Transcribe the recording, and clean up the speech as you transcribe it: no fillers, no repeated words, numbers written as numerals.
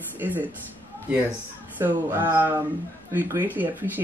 Is it? Yes. So we greatly appreciate.